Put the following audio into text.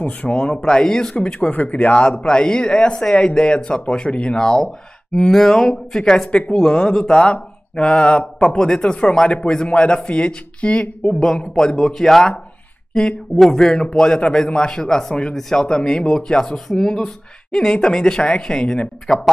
Funcionam, para isso que o Bitcoin foi criado, para isso, essa é a ideia do Satoshi original, não ficar especulando, tá? Para poder transformar depois em moeda fiat que o banco pode bloquear, que o governo pode, através de uma ação judicial também, bloquear seus fundos e nem também deixar em exchange, né? Ficar